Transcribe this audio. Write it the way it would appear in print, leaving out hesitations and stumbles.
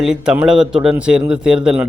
தமிழகத்துடன் சேர்ந்து தேர்தல்.